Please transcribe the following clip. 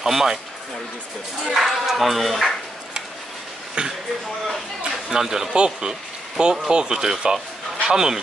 甘い。なんていうの、ポークというかハムみ。